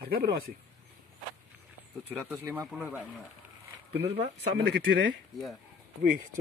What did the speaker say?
Harga berapa sih? 750, Pak, ini, Pak. Bener, Pak, sak meneh gede nih. Iya. Wih.